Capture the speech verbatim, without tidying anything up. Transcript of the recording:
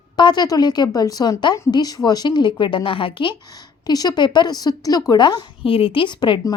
ಪಾತ್ರೆ ತೊಳೆಯೋಕ್ಕೆ ಬಳಸುವಂಥ dish washing ಲಿಕ್ವಿಡನ್ನು ಹಾಕಿ tissue paper ಸುತ್ತಲೂ ಕೂಡ ಈ ರೀತಿ ಸ್ಪ್ರೆಡ್.